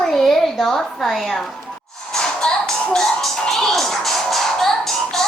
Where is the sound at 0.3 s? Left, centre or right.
Centre.